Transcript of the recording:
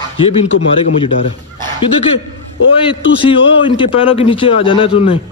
ये भी इनको मारेगा, मुझे डर है। ये देखिए, ओए तुसी हो, इनके पैरों के नीचे आ जाना है तुमने।